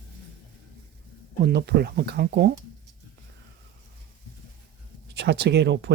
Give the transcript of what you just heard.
원 로프를 한번 감고 좌측의 로프.